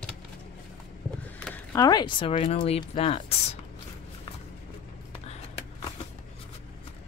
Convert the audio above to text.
All right, so we're going to leave that.